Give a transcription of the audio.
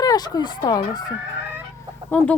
Мережкою сталося? Он до.